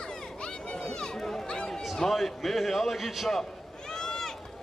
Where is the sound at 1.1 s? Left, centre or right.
Centre.